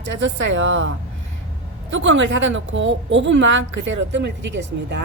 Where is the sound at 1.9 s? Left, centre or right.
Right.